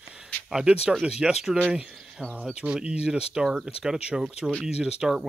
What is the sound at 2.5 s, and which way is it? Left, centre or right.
Speech, centre.